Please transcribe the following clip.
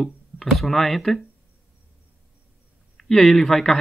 Pressionar Enter. E aí ele vai carregar.